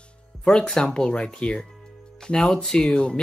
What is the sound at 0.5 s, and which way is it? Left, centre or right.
Speech, centre.